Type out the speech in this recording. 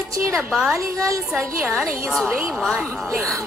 ഉമ്മച്ചിയുടെ ബാല്യകാല സഖിയാണ് ഈ സുലൈമാൻ അല്ലേ?